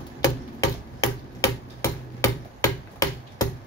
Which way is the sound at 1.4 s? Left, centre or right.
Centre.